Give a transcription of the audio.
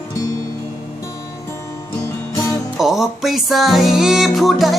ออกไปใส ผู้ใด